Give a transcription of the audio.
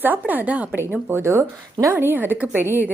சாப்பிடாத அப்படின்னும் போதும் நானே அதுக்கு பெரிய இது.